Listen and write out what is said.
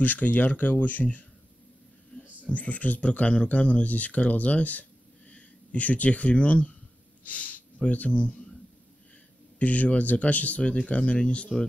Вспышка яркая очень. Ну, что сказать про камеру. Камера здесь Carl Zeiss. Еще тех времен. Поэтому переживать за качество этой камеры не стоит.